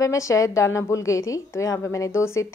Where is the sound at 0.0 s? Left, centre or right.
Left.